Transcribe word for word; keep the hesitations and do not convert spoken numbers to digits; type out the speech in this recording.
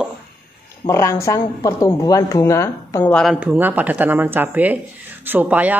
Merangsang pertumbuhan bunga, pengeluaran bunga pada tanaman cabai supaya